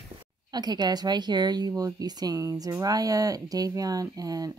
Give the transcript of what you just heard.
Okay guys, right here you will be seeing Zariah, Davion, and